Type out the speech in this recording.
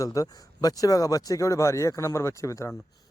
झालं. बच्चे बघा, बच्चे केवढे भारी, एक नंबर बच्चे मित्रांनो.